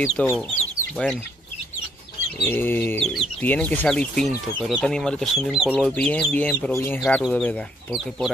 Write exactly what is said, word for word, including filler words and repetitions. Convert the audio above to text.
Bueno, eh, tienen que salir pintos, pero estos animalitos son de un color bien, bien, pero bien raro de verdad, porque por